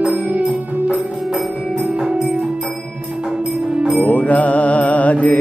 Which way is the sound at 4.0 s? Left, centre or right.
Left.